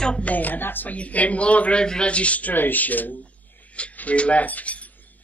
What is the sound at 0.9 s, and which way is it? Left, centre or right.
Speech, left.